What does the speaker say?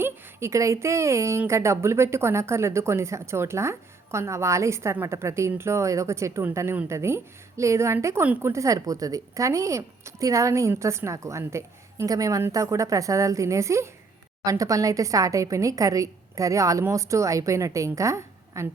ఇక్కడైతే ఇంకా డబ్బులు పెట్టి కొనక్కర్లేదు, కొన్ని చోట్ల వాళ్ళే ఇస్తారన్నమాట. ప్రతి ఇంట్లో ఏదో ఒక చెట్టు ఉంటూనే ఉంటుంది. లేదు అంటే కొనుక్కుంటే సరిపోతుంది. కానీ తినాలని ఇంట్రెస్ట్ నాకు అంతే. ఇంకా మేమంతా కూడా ప్రసాదాలు తినేసి వంట పనులు అయితే స్టార్ట్ అయిపోయినాయి. కర్రీ ఆల్మోస్ట్ అయిపోయినట్టే ఇంకా.